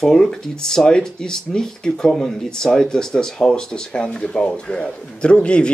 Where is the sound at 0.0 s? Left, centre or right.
Centre.